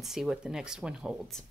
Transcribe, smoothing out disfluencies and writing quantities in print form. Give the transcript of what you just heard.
See what the next one holds.